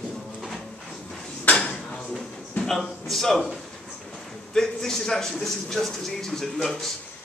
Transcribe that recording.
So, this is just as easy as it looks.